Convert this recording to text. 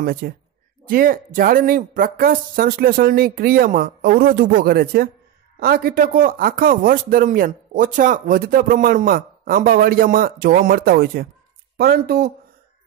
છે, જે ઝાડની પ્રકાશ સંશ્લેષણની ક્રિયામાં અવરોધ ઊભો કરે છે. આ કીટકો આખા વર્ષ દરમિયાન ઓછા વધતા પ્રમાણમાં આંબાવાડિયામાં જોવા મળતા હોય છે, પરંતુ